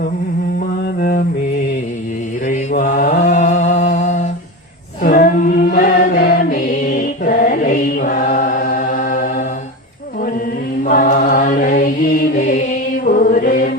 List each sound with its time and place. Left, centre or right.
0.9 s mantra: left
2.5 s mantra: left
5.0 s chant: left
10.8 s mantra: left